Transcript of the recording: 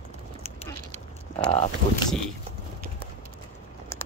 Ah, Putzi.